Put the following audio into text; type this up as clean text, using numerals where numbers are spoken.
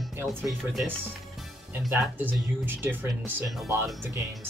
L3 for this, and that is a huge difference in a lot of the games.